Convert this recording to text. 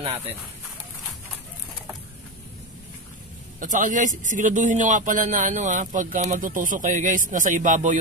Natin. At saka guys, siguraduhin nyo nga pala na ano ha, pagka magtutusok kayo guys, nasa ibabaw.